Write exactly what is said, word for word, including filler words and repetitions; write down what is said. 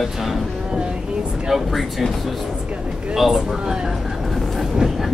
Time. Uh, he's got No pretense, just he's got a good Oliver. smile.